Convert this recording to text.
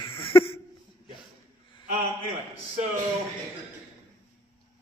Yeah. Anyway, so.